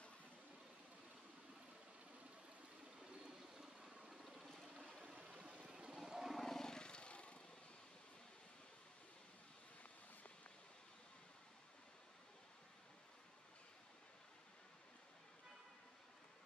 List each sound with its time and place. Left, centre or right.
3.5 s vehicle: centre
4.4 s vehicle: centre
5.0 s stream: right
5.7 s vehicle: right
5.9 s vehicle: centre
6.3 s vehicle: centre; by 7.3 s left